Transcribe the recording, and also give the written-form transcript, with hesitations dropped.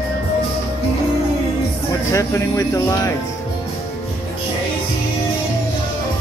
What's happening with the lights?